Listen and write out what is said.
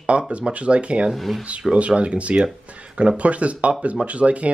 Up as much as I can. Let me scroll this around so you can see it. I'm going to push this up as much as I can.